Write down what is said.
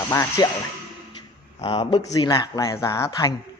3 triệu này. Bức Di Lạc này giá thành.